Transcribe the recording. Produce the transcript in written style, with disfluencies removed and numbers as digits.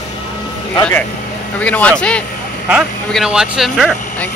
Yeah. Okay. Are we going to watch it? Huh? Are we going to watch him? Sure. Okay.